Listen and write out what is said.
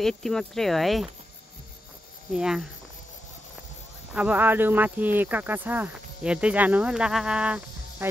यति मात्रै हो है यहाँ। अब अरू माथि कहाँ कहाँ छ हेर्दै जानु होला।